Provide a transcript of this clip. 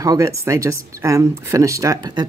Hoggarts. They just finished up a